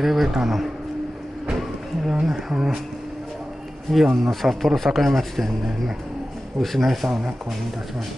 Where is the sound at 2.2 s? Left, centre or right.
Centre.